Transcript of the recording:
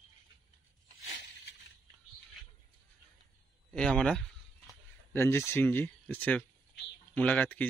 ये हमारा रंजीत सिंह जी, इससे मुलाकात कीजिए।